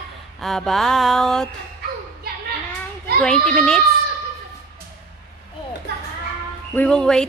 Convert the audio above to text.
About 20 minutes. We will wait.